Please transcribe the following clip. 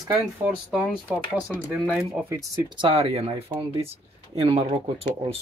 Kind four stones for fossil, the name of it Septarian. I found this in Morocco too also.